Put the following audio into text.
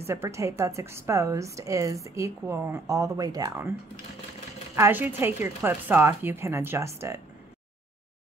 Zipper tape that's exposed is equal all the way down. As you take your clips off, you can adjust it.